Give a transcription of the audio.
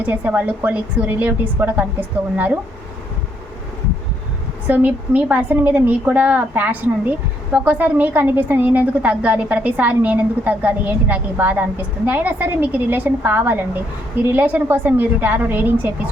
చేసే వాళ్ళు, colleagues, relatives కూడా కనిపిస్తూ ఉన్నారు. సో మీ పర్సన్ మీద మీకు కూడా ప్యాషన్ ఉంది. ఒక్కోసారి మీకు అనిపిస్తుంది, నేను ఎందుకు తగ్గాలి, ప్రతిసారి నేను ఎందుకు తగ్గాలి, ఏంటి నాకు ఈ బాధ అనిపిస్తుంది. అయినా సరే మీకు రిలేషన్ కావాలండి. ఈ రిలేషన్ కోసం మీరు టారో రీడింగ్ చేయించుకోవాలి.